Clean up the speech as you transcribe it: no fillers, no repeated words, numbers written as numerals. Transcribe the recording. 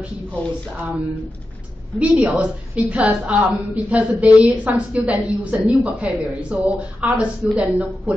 People's videos because some students use a new vocabulary, so other students who